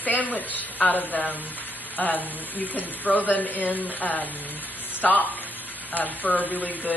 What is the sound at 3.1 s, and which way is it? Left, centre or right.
A man's voice, left.